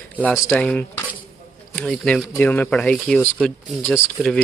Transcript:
Last time इतने दिनों में पढ़ाई की है उसको जस्ट रिविजन।